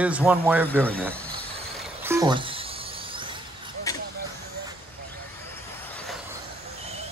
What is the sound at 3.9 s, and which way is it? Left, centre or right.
Vehicle, centre.